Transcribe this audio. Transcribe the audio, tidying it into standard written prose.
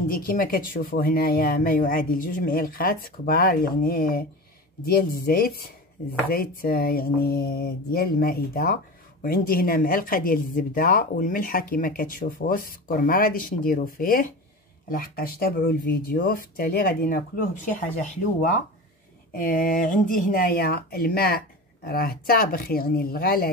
عندي كما كتشوفوا هنايا ما يعادل 2 معالق كبار يعني ديال الزيت يعني ديال المائدة، وعندي هنا معلقه ديال الزبدة والملحه كما كتشوفوا. السكر ما غاديش نديرو فيه لحقاش تابعوا الفيديو، في التالي غادي ناكلوه بشي حاجة حلوة. عندي هنايا الماء راه طابخ يعني الغلا.